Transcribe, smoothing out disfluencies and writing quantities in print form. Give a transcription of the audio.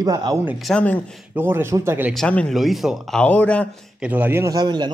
Iba a un examen, luego resulta que el examen lo hizo ahora, que todavía no saben la